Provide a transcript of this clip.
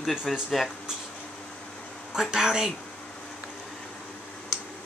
Good for this deck. Quit pouting!